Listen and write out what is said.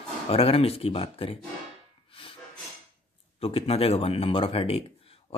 और अगर हम इसकी बात करें तो कितना जाएगा 1, number of head 1।